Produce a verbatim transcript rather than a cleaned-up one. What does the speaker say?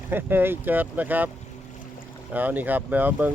เฮ้ยแจ๊ดนะครับ เอานี่ครับมาเบิ่ง